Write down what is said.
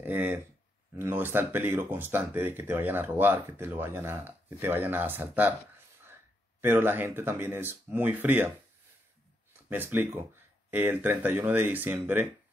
No está el peligro constante de que te vayan a robar, que te vayan a asaltar. Pero la gente también es muy fría. Me explico. El 31 de diciembre.